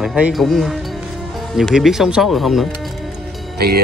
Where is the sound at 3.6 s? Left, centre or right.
Right.